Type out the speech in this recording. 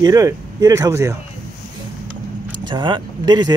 얘를 잡으세요. 자, 내리세요.